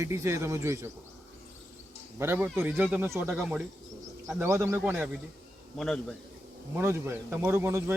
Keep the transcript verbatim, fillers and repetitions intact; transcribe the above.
છે એ તમે જોઈ શકો, બરાબર? તો રિઝલ્ટ તમને સો ટકા મળ્યું. આ દવા તમને કોને આપી હતી? મનોજભાઈ. મનોજભાઈ. તમારું મનોજભાઈ?